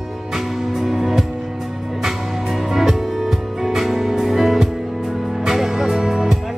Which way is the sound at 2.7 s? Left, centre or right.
Centre.